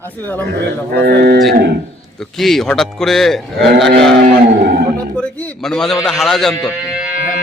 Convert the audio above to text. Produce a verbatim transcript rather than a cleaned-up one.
আছি আলহামদুলিল্লাহ, ভালো আছেন? জি, তো কি হঠাৎ করে আহ, টাকা আবার? হঠাৎ করে কি? মানে মাঝে মাঝে হারা যান তো আপনি। হ্যাঁ।